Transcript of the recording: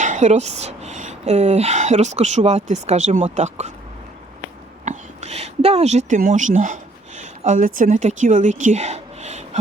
Розкошувати, скажімо так. Да, жити можна, але це не такі великі.